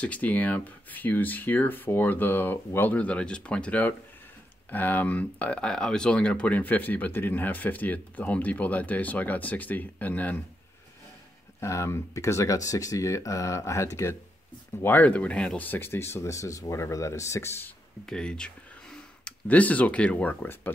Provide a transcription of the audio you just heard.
60 amp fuse here for the welder that I just pointed out. I was only going to put in 50, but they didn't have 50 at the Home Depot that day, so I got 60. And then because I got 60, I had to get wire that would handle 60. So this is whatever that is, 6 gauge. This is okay to work with, but